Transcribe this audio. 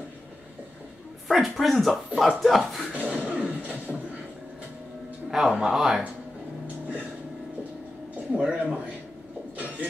French prisons are fucked up. Ow, my eye. Where am I?